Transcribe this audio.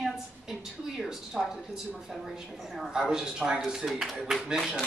In 2 years to talk to the Consumer Federation of America. I was just trying to see, it was mentioned.